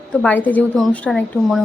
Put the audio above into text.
তো বাড়িতে যেহেতু অনুষ্ঠান, একটু মনে